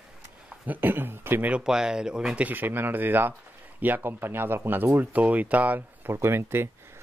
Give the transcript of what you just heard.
Primero, pues obviamente si sois menor de edad y acompañado de algún adulto y tal, porque obviamente.